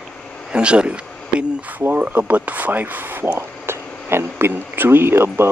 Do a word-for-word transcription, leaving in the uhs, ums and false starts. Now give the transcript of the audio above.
I'm sorry, pin four about five volt and pin three about.